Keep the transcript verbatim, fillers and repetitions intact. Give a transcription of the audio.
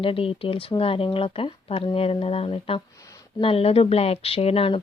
ഡീറ്റെയിൽസും കാര്യങ്ങളൊക്കെ പറഞ്ഞു തരുന്നതാണ് കേട്ടോ. നല്ലൊരു ബ്ലാക്ക് ഷെയ്ഡാണ്.